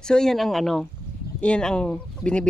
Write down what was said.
So, iyan ang ano, iyan ang binibili.